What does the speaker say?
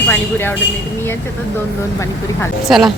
पाणीपुरी आवडत नाही, तर मी याच्यातच दोन दोन पाणीपुरी खाल्ली. चला.